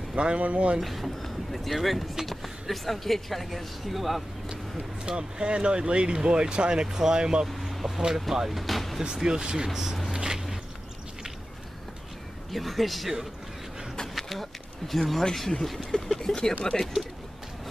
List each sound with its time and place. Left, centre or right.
0.1 s speech: right
0.7 s a woman's voice: centre
5.0 s speech: right
7.4 s a woman's voice: centre
9.0 s speech: centre
10.1 s a sound: centre
12.4 s a woman's voice: centre
14.0 s a sound: centre
15.6 s a woman's voice: centre
15.9 s speech: centre